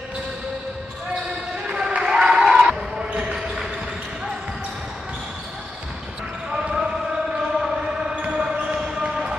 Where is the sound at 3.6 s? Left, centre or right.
Centre.